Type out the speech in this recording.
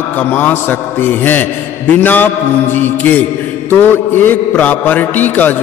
कमा सकते हैं बिना पूंजी के। तो एक प्रॉपर्टी का।